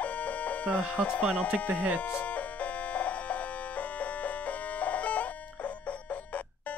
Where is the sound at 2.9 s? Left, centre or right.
Left.